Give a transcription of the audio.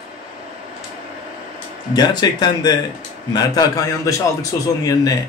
Gerçekten de Mert Hakan Yandaş'ı aldık Sozon'un yerine.